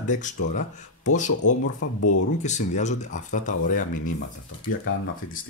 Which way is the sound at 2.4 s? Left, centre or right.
Centre.